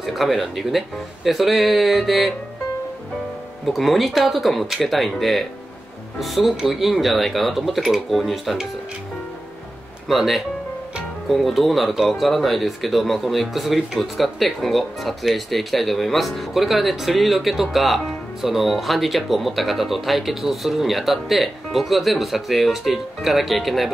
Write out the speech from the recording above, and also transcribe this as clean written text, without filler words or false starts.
よ、カメラのリグね。で、それで僕モニターとかもつけたいんで、すごくいいんじゃないかなと思ってこれを購入したんです。まあね、今後どうなるかわからないですけど、この X グリップを使って今後撮影していきたいと思います。これからね、釣りロケとか、そのハンディキャップを持った方と対決をするにあたって、僕が全部撮影をしていかなきゃいけない。